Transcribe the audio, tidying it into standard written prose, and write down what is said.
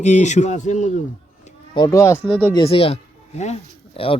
কি? আছে মজুর। অটো আসলে তো গেছে গা। হ্যাঁ।